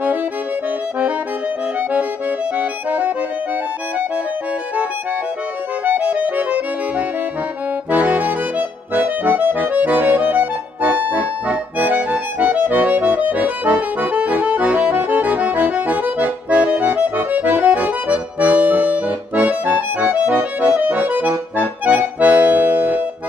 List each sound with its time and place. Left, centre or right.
1.8 s accordion: right
5.9 s accordion: right